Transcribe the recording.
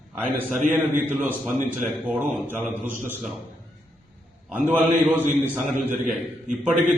ఆయన సరియైన రీతిలో స్పందించలేకపోవడం చాలా దురదృష్టకరం. అందువల్లనే ఈరోజు ఇన్ని సంఘటనలు జరిగాయి. ఇప్పటికీ.